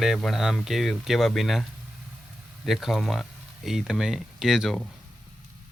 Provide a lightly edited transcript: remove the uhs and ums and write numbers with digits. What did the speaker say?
પણ આમ કેવા બીના દેખાવમાં એ તમે કહેજો.